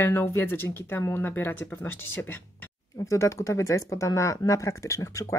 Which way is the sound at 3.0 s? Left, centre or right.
Left.